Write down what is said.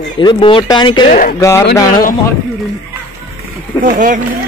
ഇത് ബോട്ടാനിക്കൽ ഗാർഡനാണ്.